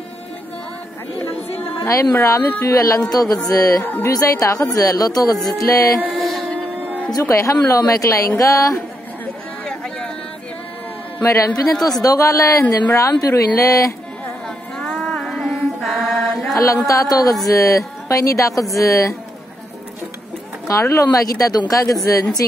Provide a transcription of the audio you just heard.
Nai mara me pu alang to ge zi, bu zai ta ke zi, lo to ge zi le. Zu kai ham lo mai klai nga. Mai ram pu ne to se do ga le, ne mara pu ruin le. Alang ta to ge zi, pai ni da ke zi. Kang lo mai kita dung ka ge zi, nching.